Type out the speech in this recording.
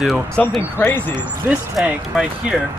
Do something crazy. This tank right here.